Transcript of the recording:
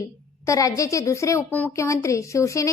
तर राज्याचे दुसरे उपमुख्यमंत्री शिवसेने.